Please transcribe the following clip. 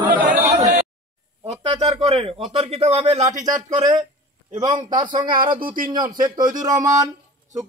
অত্যাচার করে, অতর্কিতভাবে লাঠিচার্জ করে এবং তার সঙ্গে আরো 2-3 জন শেখ তৈদুর রহমান।